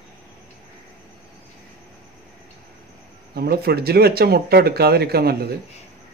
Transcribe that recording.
നമ്മൾ ഫ്രിഡ്ജിൽ വെച്ച മുട്ട എടുക്കാതിരിക്കാൻ നല്ലത്.